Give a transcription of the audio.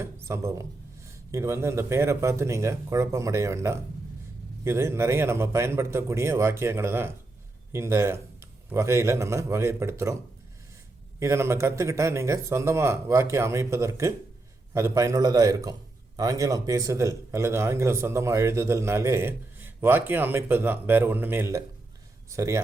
சம்பவம். இது வந்து இந்த பேரை பார்த்து நீங்கள் குழப்பமடைய வேண்டாம். இது நிறைய நம்ம பயன்படுத்தக்கூடிய வாக்கியங்களை தான் இந்த வகையில் நம்ம வகைப்படுத்துகிறோம். இதை நம்ம கற்றுக்கிட்டால் நீங்கள் சொந்தமாக வாக்கியம் அமைப்பதற்கு அது பயனுள்ளதாக இருக்கும். ஆங்கிலம் பேசுதல் அல்லது ஆங்கிலம் சொந்தமாக எழுதுதல்னாலே வாக்கியம் அமைப்பது தான், வேறு ஒன்றுமே இல்லை. சரியா?